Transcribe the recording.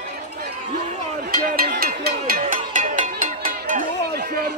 You are sharing the crime. You are sharing.